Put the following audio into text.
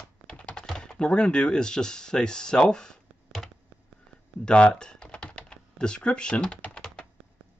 What we're going to do is just say self dot description.